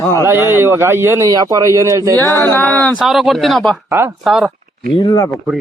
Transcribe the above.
ಅಲ್ಲ, ಇವಾಗ ಏನು ವ್ಯಾಪಾರ ಏನ್ ಹೇಳ್ತಾ ಇದ್ದೀಯ? ನಾನು 1000 ಕೊಡ್ತೀನಪ್ಪ. ಹಾ? 1000. ಇಲ್ಲ ಕುರಿ.